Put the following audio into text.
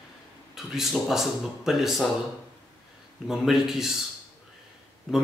Tudo isso não passa de uma palhaçada, de uma mariquice, de uma